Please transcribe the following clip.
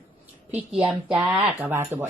พี่เจียมจ้ากะว่าจะบอก